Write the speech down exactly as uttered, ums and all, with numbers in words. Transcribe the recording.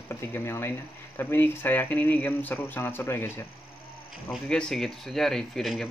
Seperti game yang lainnya. Tapi ini saya yakin ini game seru, sangat seru ya guys ya. Oke guys, segitu saja review dan game.